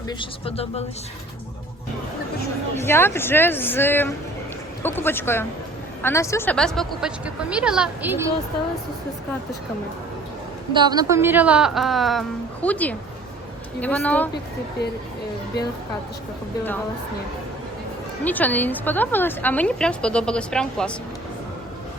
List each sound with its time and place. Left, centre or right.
0.1 s speech: centre
2.8 s a woman's voice: centre
10.8 s a woman's voice: centre
14.8 s speech: left
18.3 s a woman's voice: centre